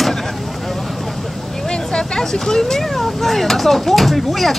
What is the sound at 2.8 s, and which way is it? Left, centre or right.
Speech, centre.